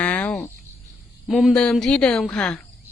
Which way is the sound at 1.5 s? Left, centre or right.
Left.